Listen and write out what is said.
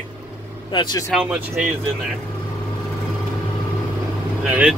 That's just how much hay is in there. And it